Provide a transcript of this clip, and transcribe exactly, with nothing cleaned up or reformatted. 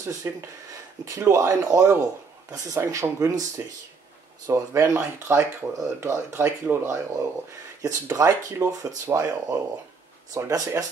Sind ein Kilo ein Euro. Das ist eigentlich schon günstig. So, es wären eigentlich drei, äh, drei, drei Kilo drei Euro. Jetzt drei Kilo für zwei Euro. Soll das erst